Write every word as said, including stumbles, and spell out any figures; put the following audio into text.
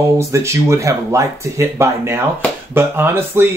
Goals that you would have liked to hit by now. But honestly,